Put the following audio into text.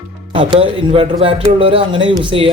അപ്പോൾ inverter battery ഉള്ളവർ അങ്ങനെ യൂസ് ചെയ്യുക.